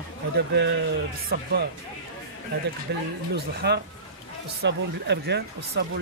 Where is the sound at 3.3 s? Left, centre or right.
Right.